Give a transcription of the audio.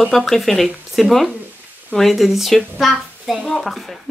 Repas préféré, c'est bon? Oui, délicieux. Parfait. Parfait.